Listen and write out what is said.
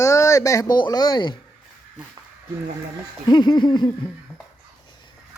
ย แบะโบะเลย กินวันละไม่กี่